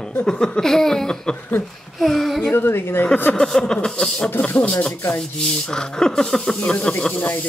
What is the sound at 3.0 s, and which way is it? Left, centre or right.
Speech, left.